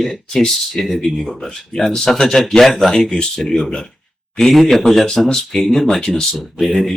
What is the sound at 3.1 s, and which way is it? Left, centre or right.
Speech, left.